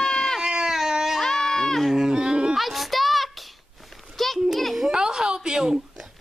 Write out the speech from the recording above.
I'm stuck! Get it. I'll help you.